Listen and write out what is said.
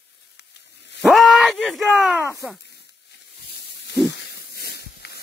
Vai, desgraça!